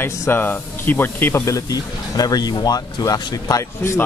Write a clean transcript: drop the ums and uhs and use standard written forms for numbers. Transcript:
Nice keyboard capability whenever you want to actually type.